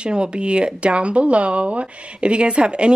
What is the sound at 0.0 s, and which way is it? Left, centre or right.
Speech, right.